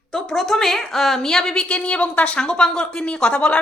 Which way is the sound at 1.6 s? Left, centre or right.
Left.